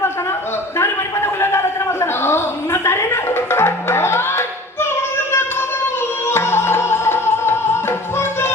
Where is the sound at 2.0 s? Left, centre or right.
Left.